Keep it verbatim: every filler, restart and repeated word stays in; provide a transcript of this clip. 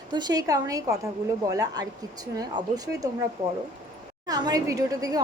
তো সেই কারণেই কথাগুলো বলা, আর কিচ্ছু নয়। অবশ্যই তোমরা পড়ো। আমার এই ভিডিওটা দেখে।